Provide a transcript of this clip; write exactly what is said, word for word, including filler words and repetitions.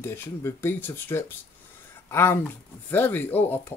Condition with beta strips and very, oh, I'll put